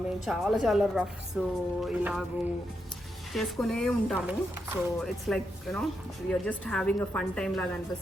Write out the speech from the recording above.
మేము చాలా చాలా రఫ్స్ ఇలాగూ చేసుకునే ఉంటాము. So it's like we're just having a fun time లాగా అనిపిస్తుంది.